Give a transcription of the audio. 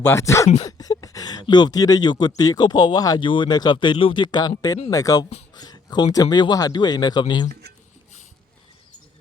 บาอาจารย์ รูปที่ได้อยู่กุฏิก็พอว่าอยู่นะครับ แต่รูปที่กางเต็นท์นะครับ คงจะไม่ว่าด้วยนะครับนี่